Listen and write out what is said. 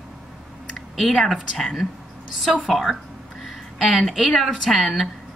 8 out of 10 so far, and 8 out of 10.